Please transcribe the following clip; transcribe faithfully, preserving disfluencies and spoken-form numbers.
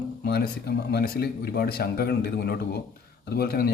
മാനസി മനസ്സിൽ ഒരുപാട് ശങ്കകളുണ്ട്, ഇത് മുന്നോട്ട് പോകും. അതുപോലെ തന്നെ.